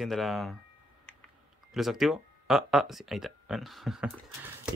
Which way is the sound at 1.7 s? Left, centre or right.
Centre.